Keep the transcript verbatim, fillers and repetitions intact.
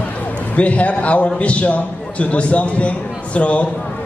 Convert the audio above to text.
We have our mission to do something through.